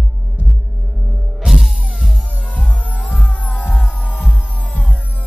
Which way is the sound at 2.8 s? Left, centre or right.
Left.